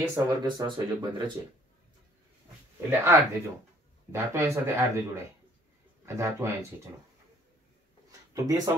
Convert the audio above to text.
સંવર્ગ સહસંયોજક બંધ રચે. એટલે આ રીતે જો ધાતુ આયન સાથે આ રીતે જોડાય, આ ધાતુ આયન છે. ચલો, તો બે.